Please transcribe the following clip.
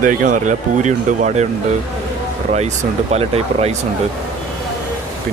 കഴിക്കണമെന്നറിയില്ല. പൂരിയുണ്ട്, വടയുണ്ട്, റൈസുണ്ട്, പല ടൈപ്പ് റൈസുണ്ട്.